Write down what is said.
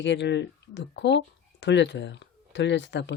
4개를 넣고 돌려줘요. 돌려주다 보면.